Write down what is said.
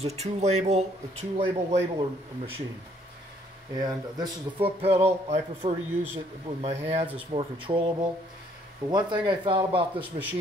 A two label labeler machine. And this is the foot pedal. I prefer to use it with my hands. It's more controllable. But one thing I found about this machine